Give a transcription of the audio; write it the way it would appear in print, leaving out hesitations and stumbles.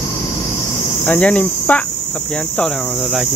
3008，他别照亮了来。